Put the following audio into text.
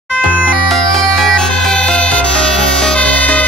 (no speech)